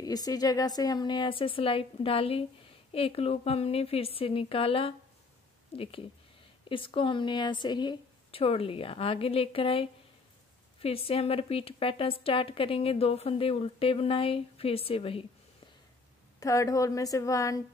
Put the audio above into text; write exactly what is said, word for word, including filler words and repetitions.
इसी जगह से हमने ऐसे सिलाई डाली, एक लूप हमने फिर से निकाला, देखिए इसको हमने ऐसे ही छोड़ लिया, आगे लेकर आए, फिर से हम repeat pattern start करेंगे। दो फंदे उल्टे बनाए, फिर से वही थर्ड होल में से वन।